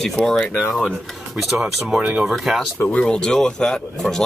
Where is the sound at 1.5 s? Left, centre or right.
Centre.